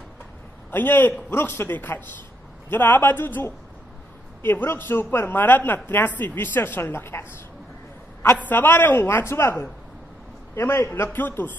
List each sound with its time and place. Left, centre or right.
0.7 s a man's voice: left
8.5 s a man's voice: left
11.1 s a woman's voice: left